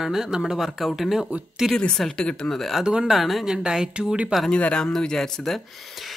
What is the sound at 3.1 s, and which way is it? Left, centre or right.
Speech, centre.